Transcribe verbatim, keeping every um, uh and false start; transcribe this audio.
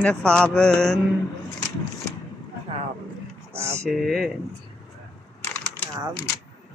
Farben. Farben. Farben. Schön. Farben.